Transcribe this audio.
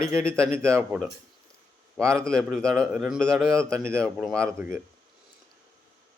அடிக்கடி தண்ணி தேவைப்படும். வாரத்தில் எப்படி 2 தடவையாவது தண்ணி தேவைப்படும் வாரத்துக்கு.